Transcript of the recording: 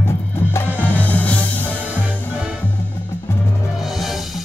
(no speech)